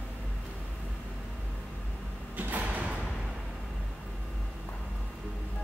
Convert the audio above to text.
(no speech)